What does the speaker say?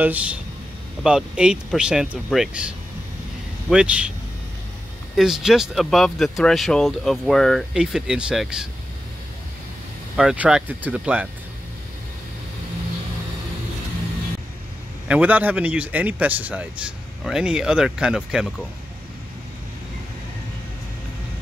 Was about 8% of Brix, which is just above the threshold of where aphid insects are attracted to the plant. And without having to use any pesticides or any other kind of chemical.